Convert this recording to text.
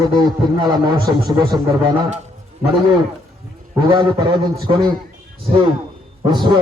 తిరునాళ మహోత్సవం శుభ సందర్భాన మరియు ఉగాది పర్వదించుకొని శ్రీ విశ్వ.